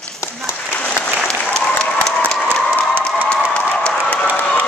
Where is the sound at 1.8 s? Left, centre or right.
Centre.